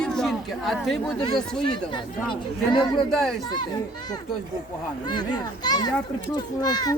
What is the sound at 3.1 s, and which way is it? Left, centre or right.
Speech, centre.